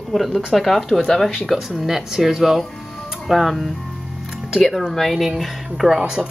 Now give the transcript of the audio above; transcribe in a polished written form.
What it looks like afterwards. I've actually got some nets here as well to get the remaining grass off.